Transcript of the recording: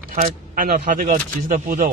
它按照它这个提示的步骤。